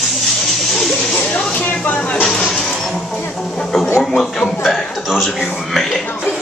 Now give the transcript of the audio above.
A warm welcome back to those of you who made it.